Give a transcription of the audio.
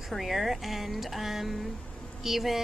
Career, and even.